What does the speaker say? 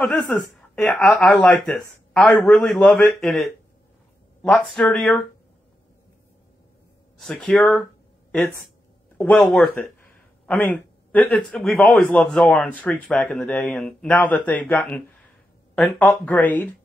This is, yeah, I like this. I really love it, and it a lot sturdier, secure. It's well worth it. I mean, we've always loved Zoar and Skreech back in the day, and now that they've gotten an upgrade,